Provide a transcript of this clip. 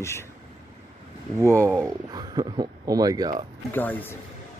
Whoa. Oh my god. Guys.